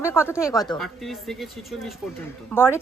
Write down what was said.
কত থেকে কত? 38 থেকে 46 পর্যন্ত। বডি।